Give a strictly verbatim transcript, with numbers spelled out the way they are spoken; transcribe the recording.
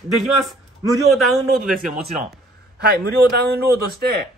できます。無料ダウンロードですよ、もちろん。はい、無料ダウンロードして、